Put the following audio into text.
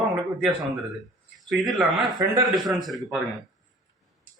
உங்களுக்கு வித்தியாசம் வந்துடுது. ஸோ இது இல்லாமல் ஃபெண்டர் டிஃப்ரென்ஸ் இருக்குது பாருங்கள்.